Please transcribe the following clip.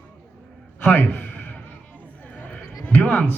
Hayır. Divan.